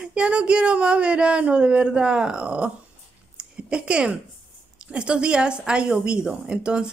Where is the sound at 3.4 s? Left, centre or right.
Centre.